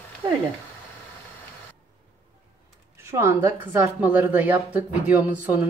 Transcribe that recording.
Böyle. Şu anda kızartmaları da yaptık. Videomun sonuna.